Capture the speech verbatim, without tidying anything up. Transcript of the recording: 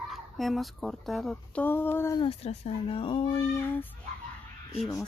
Hemos cortado todas nuestras zanahorias y vamos.